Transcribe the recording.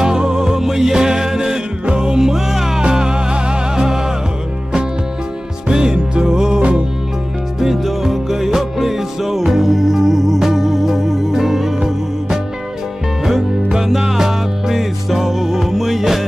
Spinto, spinto, que yo. Kana Cristo.